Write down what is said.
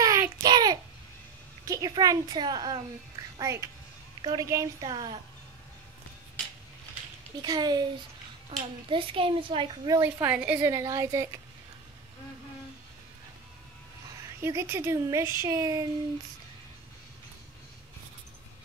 Get it! Get your friend to, like, go to GameStop. Because, this game is, like, really fun, isn't it, Isaac? Mm-hmm. You get to do missions.